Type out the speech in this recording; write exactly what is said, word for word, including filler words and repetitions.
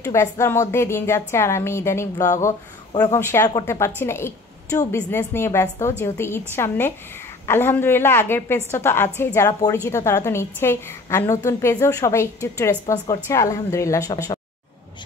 একটু ব্যস্ততার মধ্যে দিন যাচ্ছে, আর আমি ইদানিং ব্লগও ওরকম শেয়ার করতে পারছি না, একটু বিজনেস নিয়ে ব্যস্ত, যেহেতু ঈদ সামনে। আলহামদুলিল্লাহ আগের পেজটা তো আছেই, যারা পরিচিত তারা তো নিচ্ছেই, আর নতুন পেজেও সবাই একটু একটু রেসপন্স করছে, আলহামদুলিল্লাহ। সবাই।